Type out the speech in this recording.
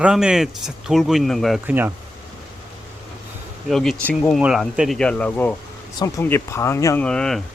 바람에 돌고 있는 거야. 그냥 여기 진공을 안 때리게 하려고 선풍기 방향을.